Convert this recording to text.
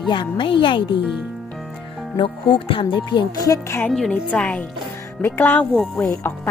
อย่างไม่ใยดี นกฮูกทำได้เพียงเครียดแค้นอยู่ในใจ ไม่กล้าโวกเวกออกไป